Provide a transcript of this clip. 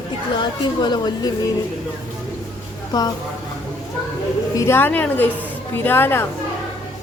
ക്ലാത്തി പോലെ വലിയ മീൻ. പിരാനയാണ് guys, piranha.